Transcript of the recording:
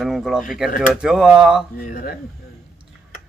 Kula pikir dawa-dawa. Nggih, terus.